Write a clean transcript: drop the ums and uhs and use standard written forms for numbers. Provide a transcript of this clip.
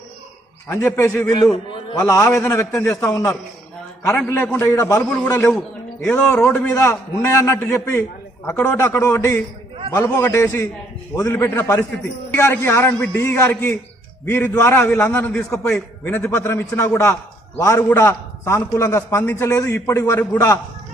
అని చెప్పేసి వీళ్ళు వాళ్ళ ఆవేదన వ్యక్తం చేస్తూ ఉన్నారు. కరెంటు లేకుండా ఈడ బల్బులు కూడా లేవు. ఏదో రోడ్డు మీద ఉన్నాయన్నట్టు చెప్పి అక్కడోటి అక్కడోటి బల్బు ఒకటి వేసి వదిలిపెట్టిన పరిస్థితి. గారికి, R&B DE గారికి వీరి ద్వారా వీళ్ళందరినీ తీసుకుపోయి వినతి పత్రం ఇచ్చినా కూడా వారు కూడా సానుకూలంగా స్పందించలేదు. ఇప్పటి వరకు కూడా.